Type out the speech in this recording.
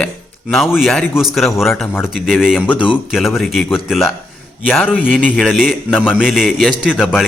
ನಾವು ಯಾರಿಗೋಸ್ಕರ ಹೋರಾಟ ಮಾಡುತ್ತಿದ್ದೇವೆ ಎಂಬುದು ಕೆಲವರಿಗೆ ಗೊತ್ತಿಲ್ಲ. ಯಾರು ಏನೇ ಹೇಳಲಿ, ನಮ್ಮ ಮೇಲೆ ಎಷ್ಟೇ ದಬ್ಬಾಳಿಕೆ.